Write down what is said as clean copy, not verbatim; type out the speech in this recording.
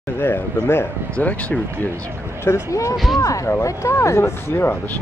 There than there. Is that actually, yeah, it is recording. Check this, Yeah, right. Caroline. It does. Isn't it clearer? The